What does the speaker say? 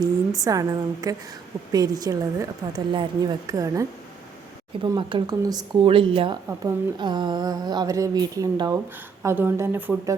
ബീൻസാണ് നമുക്ക് ഉപ്പേരിക്കുള്ളത്. അപ്പോൾ അതെല്ലാം അരിഞ്ഞ് വെക്കുകയാണ്. ഇപ്പം മക്കൾക്കൊന്നും സ്കൂളില്ല, അപ്പം അവർ വീട്ടിലുണ്ടാവും. അതുകൊണ്ട് തന്നെ ഫുഡൊക്കെ.